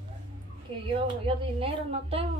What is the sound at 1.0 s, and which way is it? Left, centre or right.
A woman's voice, centre.